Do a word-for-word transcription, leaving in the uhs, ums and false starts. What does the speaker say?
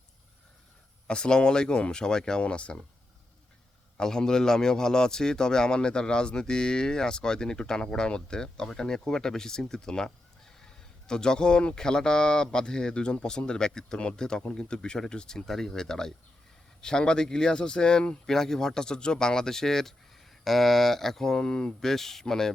আসসালামু আলাইকুম, সবাই কেমন আছেন? আলহামদুলিল্লাহ, আমিও ভালো আছি। তবে আমার নেতার রাজনীতি আজ কয়েকদিন একটু টানা পড়ার মধ্যে, তবে এটা নিয়ে খুব একটা বেশি চিন্তিত না। তো যখন খেলাটা বাঁধে দুজন পছন্দের ব্যক্তিত্বের মধ্যে, তখন কিন্তু বিষয়টা একটু চিন্তারই হয়ে দাঁড়ায়। সাংবাদিক ইলিয়াস হোসেন, পিনাকি ভট্টাচার্য বাংলাদেশের আহ, এখন বেশ মানে।